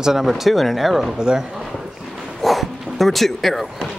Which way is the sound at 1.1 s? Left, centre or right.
Centre.